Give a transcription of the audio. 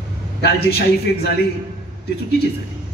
काल जी शाईफेक झाली ती चुकीची झाली.